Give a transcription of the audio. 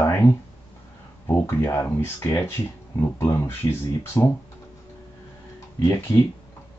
Vou criar um sketch no plano XY e aqui.